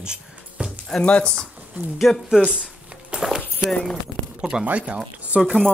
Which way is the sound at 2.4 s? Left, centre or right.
Right.